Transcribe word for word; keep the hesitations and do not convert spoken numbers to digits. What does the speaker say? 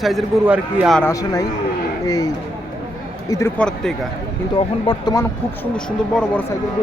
সাইজের গরু আর কি আর আসে নাই এই ঈদের পর থেকে, কিন্তু এখন বর্তমান খুব সুন্দর সুন্দর বড় বড় সাইজের।